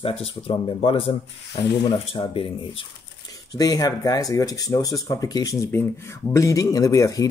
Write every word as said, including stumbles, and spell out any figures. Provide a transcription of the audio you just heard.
Factors for thromboembolism, and women of childbearing age. So there you have it, guys. Aortic stenosis, complications being bleeding in the way of healing.